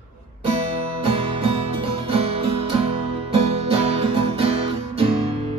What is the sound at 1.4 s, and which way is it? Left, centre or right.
Music, centre.